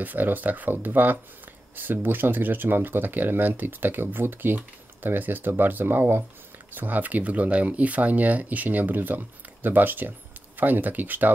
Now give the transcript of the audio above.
w Aerosach V2. Z błyszczących rzeczy mam tylko takie elementy i tu takie obwódki, natomiast jest to bardzo mało. Słuchawki wyglądają i fajnie, i się nie brudzą. Zobaczcie, fajny taki kształt.